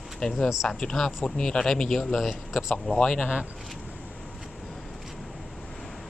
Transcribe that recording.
แต่ส่วน3.5 ฟุตนี่เราได้ไม่เยอะเลยเกือบ 200 นะฮะ